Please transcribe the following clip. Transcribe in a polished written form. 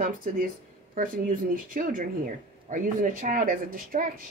Comes to this person using these children here or using a child as a distraction.